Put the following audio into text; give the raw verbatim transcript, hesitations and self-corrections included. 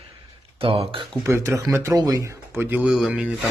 Так, купив трьохметровий, поділили мені там.